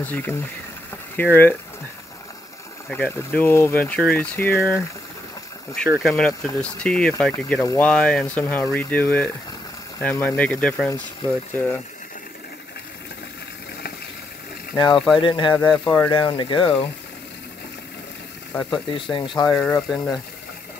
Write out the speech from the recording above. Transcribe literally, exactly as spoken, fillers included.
As you can hear it, I got the dual Venturis here. I'm sure coming up to this T, if I could get a Y and somehow redo it, that might make a difference. But uh, now if I didn't have that far down to go, if I put these things higher up in the